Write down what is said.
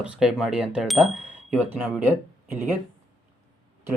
Subscribe ಮಾಡಿ ಅಂತ ಹೇಳ್ತಾ ಇವತ್ತಿನ ವಿಡಿಯೋ ಇಲ್ಲಿಗೆ.